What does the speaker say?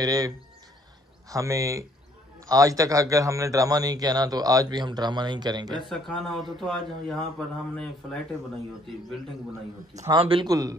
हमें आज तक अगर हमने ड्रामा नहीं किया ना तो आज भी हम ड्रामा नहीं करेंगे। पैसा खाना होता तो आज यहाँ पर हमने फ्लैटें बनाई होती, बिल्डिंग बनाई होती। हाँ बिल्कुल।